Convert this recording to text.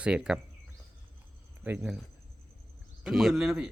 เศษกับ ไอ้นั่น เป็นหมื่นเลยนะพี่